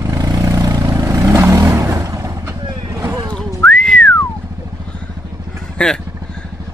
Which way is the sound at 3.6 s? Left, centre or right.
Centre.